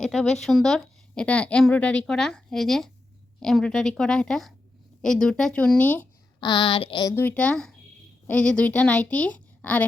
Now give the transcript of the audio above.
এটা বেশ সুন্দর, এটা এমব্রয়ডারি করা, এই যে এমব্রয়ডারি করা এটা। এই দুটা চুন্নি আর দুইটা, এই যে দুইটা নাইটি আর।